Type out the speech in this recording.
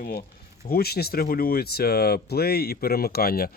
Гучність регулюється, плей і перемикання.